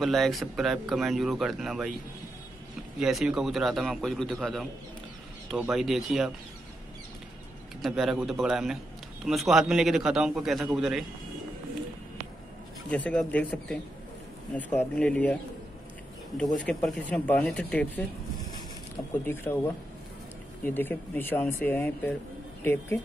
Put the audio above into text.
Like subscribe comment जरूर कर देना भाई। जैसे भी कबूतर आता है मैं आपको जरूर दिखाता हूँ। तो भाई देखिए आप कितना प्यारा कबूतर पकड़ा है हमने। तो मैं उसको हाथ में लेके दिखाता हूँ आपको कैसा कबूतर है। जैसे कि आप देख सकते हैं मैंने उसको हाथ में ले लिया है। देखो इसके पर किसी ने बांधे थे टेप से, आपको दिख रहा होगा। ये देखिए निशान से आए हैं पैर टेप के।